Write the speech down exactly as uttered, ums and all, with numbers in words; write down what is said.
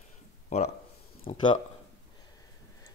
Voilà. Donc là,